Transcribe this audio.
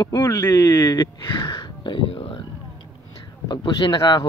Huli. Ayun. Pag po siya nakahuli,